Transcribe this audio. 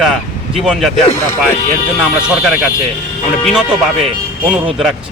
জীবন যাতে আমরা পাই, এর জন্য আমরা সরকারের কাছে আমরা বিনীতভাবে অনুরোধ রাখছি।